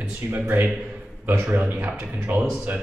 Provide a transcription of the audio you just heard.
Consumer grade virtual reality haptic controllers. So